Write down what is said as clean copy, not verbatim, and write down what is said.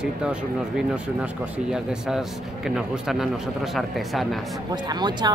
Unos vinos, unas cosillas de esas que nos gustan a nosotros artesanas. Gusta mucho.